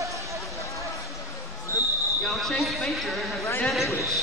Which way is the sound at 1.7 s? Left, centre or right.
Left.